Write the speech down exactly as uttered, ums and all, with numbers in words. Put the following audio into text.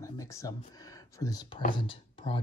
I mix some for this present project.